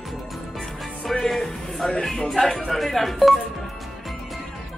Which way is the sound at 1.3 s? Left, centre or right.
Centre.